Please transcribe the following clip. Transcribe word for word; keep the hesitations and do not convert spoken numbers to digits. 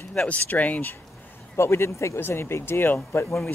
That was strange, but we didn't think it was any big deal. But when we